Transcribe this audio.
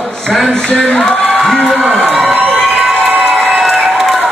Samson Giwa.